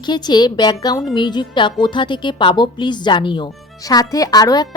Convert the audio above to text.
লিখেছে, ব্যাকগ্রাউন্ড মিউজিকটা কোথা থেকে পাবো প্লিজ জানিও। সাথে আরও একটা।